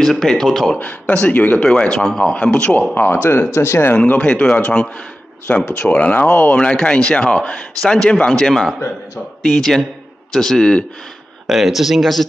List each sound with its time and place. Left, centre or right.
0.0 s speech: centre
0.7 s speech: left
1.6 s a man's voice: centre
2.9 s speech: left
3.5 s speech: left
3.9 s a man's voice: left
5.7 s speech: left
6.5 s a man's voice: left
11.4 s speech: centre